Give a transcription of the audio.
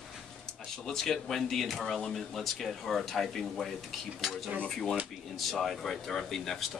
So let's get Wendy in her element. Let's get her typing away at the keyboards. I don't know if you want to be inside right directly next to